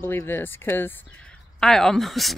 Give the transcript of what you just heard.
Believe this, because I almost